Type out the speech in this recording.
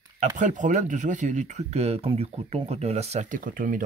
Après, le problème de ce, c'est les trucs comme du coton, quand on a la saleté, quand on le met.